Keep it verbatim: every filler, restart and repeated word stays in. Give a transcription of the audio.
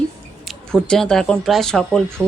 ফুটছে না, তার কারণ প্রায় সকল ফুল।